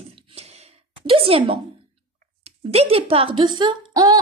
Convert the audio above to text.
Deuxièmement, des départs de feu ont.